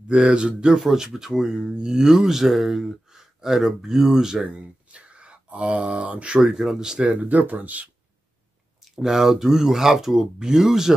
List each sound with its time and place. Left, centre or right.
0.1 s speech: right
0.7 s speech: centre
4.8 s a sound: right
6.4 s speech: centre
7.2 s speech: right
8.8 s speech: centre